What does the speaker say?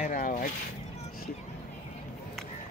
Rao.